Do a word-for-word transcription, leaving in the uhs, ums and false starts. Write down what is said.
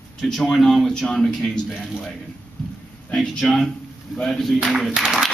to join on with John McCain's bandwagon. Thank you, John. I'm glad to be here with you.